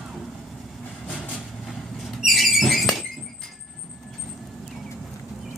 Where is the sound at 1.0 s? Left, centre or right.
Centre.